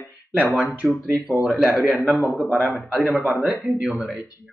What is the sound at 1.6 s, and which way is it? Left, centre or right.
Speech, centre.